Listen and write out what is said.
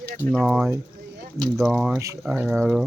9, 10, 11।